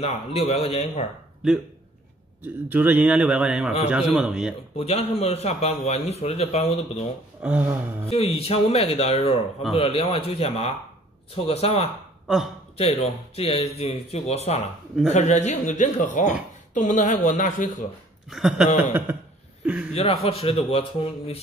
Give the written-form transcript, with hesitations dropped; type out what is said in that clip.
拿600块钱一块儿。就这银元600块钱一块，不讲什么东西。不讲什么啥板不板，你说的这板我都不懂。啊。就以前我卖给他的时候，还不是29800，凑个3万。啊。这种直接就给我算了，可热情，人可好，动不动还给我拿水喝。嗯，有啥好吃的都给我从。